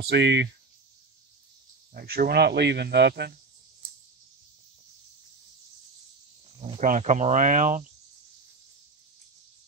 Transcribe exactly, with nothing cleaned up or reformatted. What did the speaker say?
See, make sure we're not leaving nothing. I'm gonna kinda come around.